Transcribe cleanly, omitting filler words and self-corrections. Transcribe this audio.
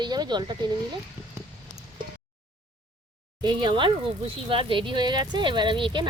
হয়ে যাবে জলটা টেনে নিলে। এই আমার ভুসি ভাত রেডি হয়ে গেছে। এবার আমি একে